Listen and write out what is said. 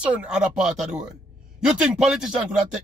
Certain other part of the world. You think politicians could have take